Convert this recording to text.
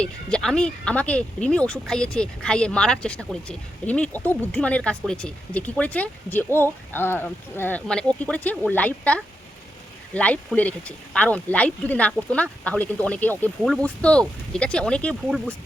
যে আমাকে রিমি ওষুধ খাইয়েছে, খাইয়ে মারার চেষ্টা করেছে। রিমি কত বুদ্ধিমানের কাজ করেছে, যে কি করেছে, যে ও মানে ও কী করেছে, ও লাইভ খুলে রেখেছে। কারণ লাইভ যদি না করতো না, তাহলে কিন্তু অনেকে ওকে ভুল বুঝতো, ঠিক আছে, অনেকে ভুল বুঝতো।